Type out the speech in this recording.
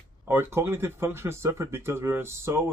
Our cognitive function suffered because we were so